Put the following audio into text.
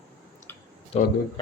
તો દૂધ.